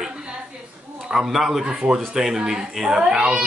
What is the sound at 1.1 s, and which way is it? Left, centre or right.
A child's voice, centre.